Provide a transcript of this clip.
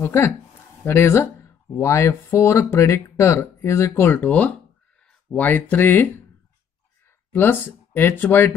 Okay, that is y4 predictor is equal to y3 plus h by